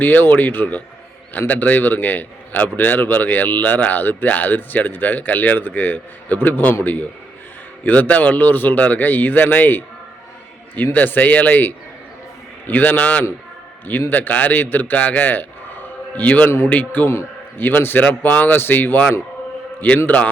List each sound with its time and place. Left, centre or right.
0.0 s a man's voice: left
10.9 s a man's voice: left